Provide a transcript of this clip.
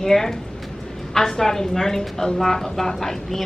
Hair, I started learning a lot about like being